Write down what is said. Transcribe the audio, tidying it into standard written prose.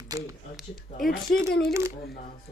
Değil, açık da var. Ekşiyi deneyelim. Ondan.